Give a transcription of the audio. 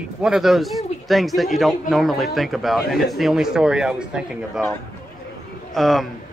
One of those things that you don't normally think about, and it's the only story I was thinking about.